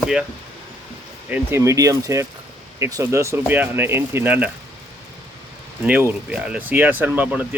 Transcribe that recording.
રૂપિયા, એનાથી મીડિયમ છે 110 રૂપિયા અને એનાથી નાના 90 રૂપિયા. એટલે સિંહાસનમાં પણ અત્યારે.